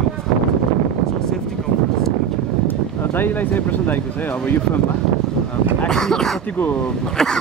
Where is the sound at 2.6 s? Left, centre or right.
Left.